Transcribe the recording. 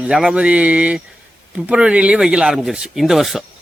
ஜனவரி பிப்ரவரியிலேயே வெயில் ஆரம்பிச்சிருச்சு இந்த வருஷம்.